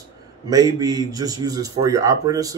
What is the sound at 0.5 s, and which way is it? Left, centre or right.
A man's voice, centre.